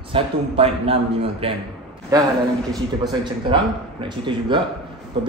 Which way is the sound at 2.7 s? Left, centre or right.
Centre.